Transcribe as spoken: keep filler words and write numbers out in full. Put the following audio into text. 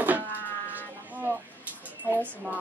啊，然后还有什么？